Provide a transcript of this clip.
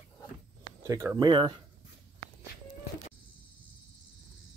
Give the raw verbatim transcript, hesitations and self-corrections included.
Take our mirror.